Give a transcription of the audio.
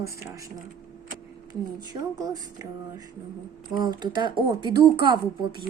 Страшного. Нічого страшного. Вау, тут. О, піду каву поп'ю.